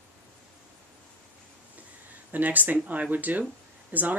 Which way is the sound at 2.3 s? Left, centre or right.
Right.